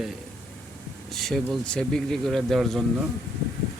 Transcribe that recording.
সে বলছে বিক্রি করে দেওয়ার জন্য।